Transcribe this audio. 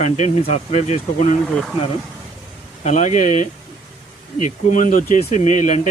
కంటెంట్ని సబ్స్క్రైబ్ చేసుకోకుండా చూస్తున్నారు. అలాగే ఎక్కువ మంది వచ్చేసి మేల్, అంటే.